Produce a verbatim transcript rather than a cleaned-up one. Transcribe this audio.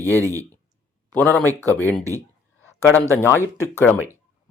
ஏரியை புனரமைக்க வேண்டி கடந்த ஞாயிற்றுக்கிழமை.